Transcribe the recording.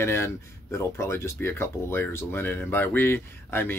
That'll probably just be a couple of layers of linen. And by we, I mean